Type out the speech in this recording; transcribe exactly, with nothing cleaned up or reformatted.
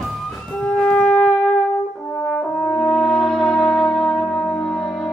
(no speech)